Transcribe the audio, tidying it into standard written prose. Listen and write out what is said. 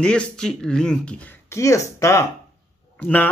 Neste link que está na